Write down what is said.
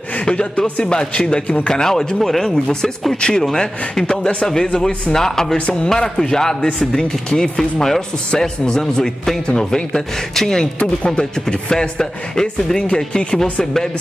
Eu já trouxe batida aqui no canal, é de morango, e vocês curtiram, né? Então dessa vez eu vou ensinar a versão maracujá desse drink aqui, fez o maior sucesso nos anos 80 e 90, tinha em tudo quanto é tipo de festa. Esse drink aqui que você bebe